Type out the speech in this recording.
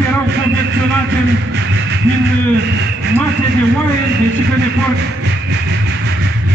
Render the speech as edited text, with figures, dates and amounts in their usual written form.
Erau confecționate din mațe de oaie, de cică de porc.